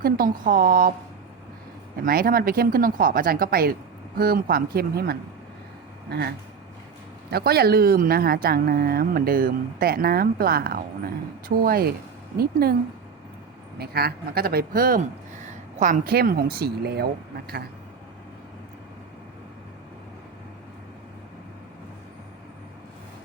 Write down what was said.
ขึ้นตรงขอบ เห็นไหมถ้ามันไปเข้มขึ้นตรงขอบอาจารย์ก็ไปเพิ่มความเข้มให้มัน นะคะ แล้วก็อย่าลืมนะคะจางน้ำเหมือนเดิม แตะน้ำเปล่านะช่วยนิดนึง เห็นไหมคะมันก็จะไปเพิ่ม ความเข้มของสีแล้วนะคะ